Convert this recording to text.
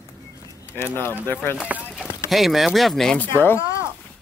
And their friends. Hey man, we have names, bro.